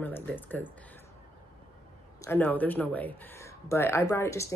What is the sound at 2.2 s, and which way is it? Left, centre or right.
Speech, centre.